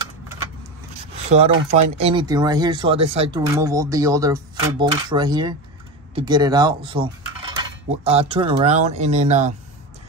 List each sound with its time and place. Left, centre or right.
1.3 s speech: right